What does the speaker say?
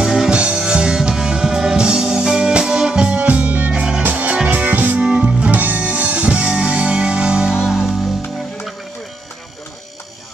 (no speech)